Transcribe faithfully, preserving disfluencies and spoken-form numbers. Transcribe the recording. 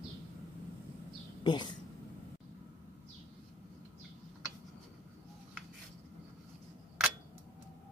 です。